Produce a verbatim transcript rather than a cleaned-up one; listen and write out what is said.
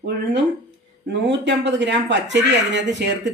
ഉഴുന്നും നൂറ്റമ്പത് ഗ്രാം പച്ചരി അതിനകത്ത് ചേർത്ത്.